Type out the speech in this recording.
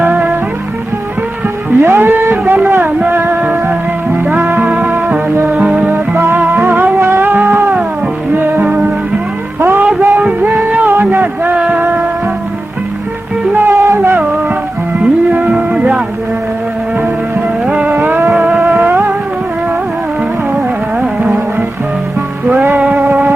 ရေတနနဲ့တာနဲ့ပါဝပြင်ဟောဆုံးစရောနဲ့ကလောလို့မြူရတယ်ကွယ်။